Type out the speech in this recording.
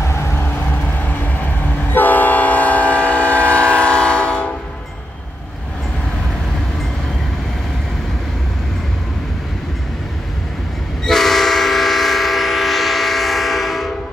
(no speech)